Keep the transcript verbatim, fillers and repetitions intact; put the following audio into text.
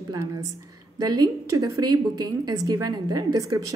Planners. The link to the free booking is given in the description.